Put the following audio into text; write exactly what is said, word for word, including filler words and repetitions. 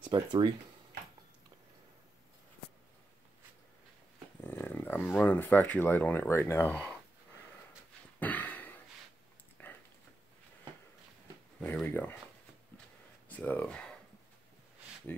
Spec three. And I'm running a factory light on it right now. Here we go. So you